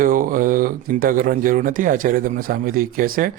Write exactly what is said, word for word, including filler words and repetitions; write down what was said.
ચિંતા કરવાની જરૂર નથી, આચાર્ય તમને સામેથી કહેશે.